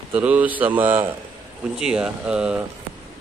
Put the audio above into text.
Terus sama kunci ya.